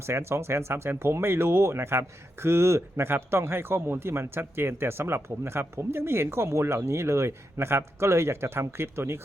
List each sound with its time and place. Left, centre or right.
0.0 s speech: right